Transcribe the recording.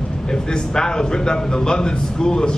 If this battle is written up in the London School of